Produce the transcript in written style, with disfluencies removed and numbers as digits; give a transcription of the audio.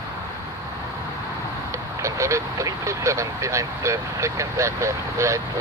Transavia 327 behind the second aircraft, right.